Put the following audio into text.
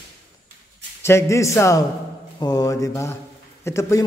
Check this out. Oh, di ba? Ito po yung